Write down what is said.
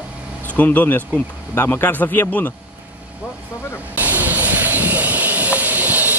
Scump, domne, scump. Dar măcar să fie bună. Bă, să vedem.